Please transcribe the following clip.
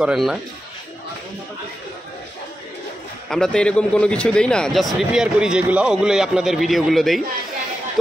করেন না। আমরা তো এরকম কোনো কিছু দেই না, জাস্ট রিপেয়ার করি যেগুলো, ওগুলোই আপনাদের ভিডিওগুলো দেই।